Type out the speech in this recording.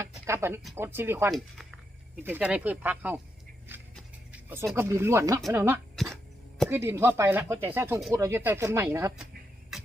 กับอันกรดซิลิคอน ที่เป็นจะได้พืชผักเฮา ผสมกับดินล้วนเนาะพี่น้องเนาะ คือดินทั่วไปละก็ใจแซ่ทุ่งคุดเอาอยู่ใต้ต้นไม้นะครับ